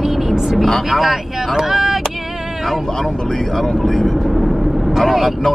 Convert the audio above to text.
He needs to be. We got him again. I don't believe it. No.